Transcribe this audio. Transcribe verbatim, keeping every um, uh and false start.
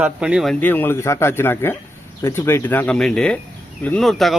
Start பண்ணி வண்டி உங்களுக்கு ஸ்டார்ட் ஆச்சுனாக்க கிளச்சு பிளேட்டு தான் கம்ப்ளைண்ட்டு. இன்னொரு தகவல்.